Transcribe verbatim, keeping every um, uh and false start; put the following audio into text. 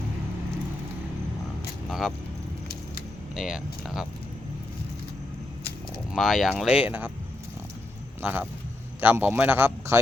นะครับ เนี่ยนะครับ มาอย่างเละนะครับ นะครับ จำผมไว้นะครับใคร